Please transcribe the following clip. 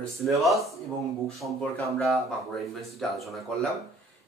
Syllabus এবং বুক সম্পর্কে আমরা বাঁকুড়া ইউনিভার্সিটি আলোচনা করলাম।